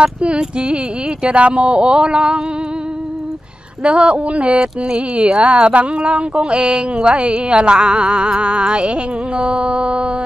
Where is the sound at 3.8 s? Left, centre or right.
Right.